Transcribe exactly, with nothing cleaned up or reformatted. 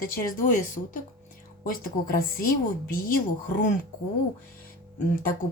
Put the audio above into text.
Через двоє суток ось таку красиву, білу, хрумку, таку.